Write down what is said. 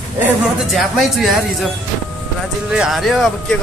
ए म त झ्यापमै छु यार, हिजो ब्राजिलले हार्यो, अब के।